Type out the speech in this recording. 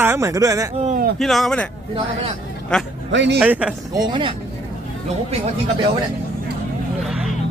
ตาเหมือนกันด้วยเนี่ยพี่น้องกันปะเนี่ย พี่น้องกันไหมเนี่ย อะ เฮ้ยนี่ ไอ้ โกงนะเนี่ย หลวงพ่อปิ่งว่าทิ้งกระเบลวะเนี่ย